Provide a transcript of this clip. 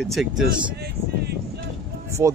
Take this. 4.